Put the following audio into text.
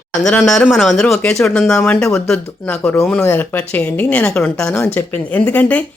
అందరూ అన్నారు మనం అందరూ ఒకే చోట ఉందామంటే వద్దొద్దు, నాకు రూమ్ నువ్వు ఏర్పాటు చేయండి, నేను అక్కడ ఉంటాను అని చెప్పింది. ఎందుకంటే